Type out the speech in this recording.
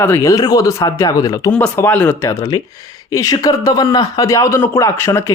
ಆದರೆ ಎಲ್ರಿಗೂ ಅದು ಸಾಧ್ಯ ಆಗೋದಿಲ್ಲ, ತುಂಬ ಸವಾಲಿರುತ್ತೆ ಅದರಲ್ಲಿ. ಈ ಶಿಖರ್ ಧವನ್ ಅದು ಯಾವುದನ್ನು ಕೂಡ ಆ ಕ್ಷಣಕ್ಕೆ.